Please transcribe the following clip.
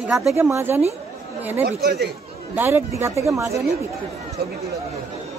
দীঘা থেকে মাছ আনি, এনে বিক্রি করি। ডাইরেক্ট দীঘা থেকে মাছ আনি, বিক্রি করি।